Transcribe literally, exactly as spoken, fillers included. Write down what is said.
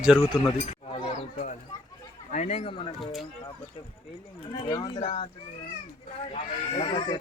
జరుగుతున్నది. యాభై రూపాయలు అయినా ఇంకా మనకు కాకపోతే ఫీలింగ్ ఏముందిరా.